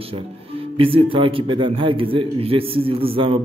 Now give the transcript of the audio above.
Bizi takip eden herkese ücretsiz yıldızname.